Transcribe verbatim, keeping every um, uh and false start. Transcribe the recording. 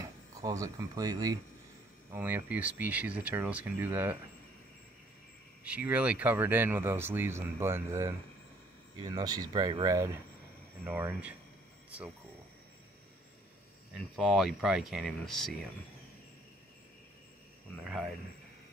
Close it completely. Only a few species of turtles can do that. She really covered in with those leaves and blends in, even though she's bright red and orange. It's so cool. In fall, you probably can't even see them when they're hiding.